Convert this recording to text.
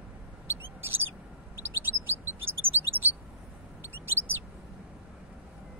(no speech)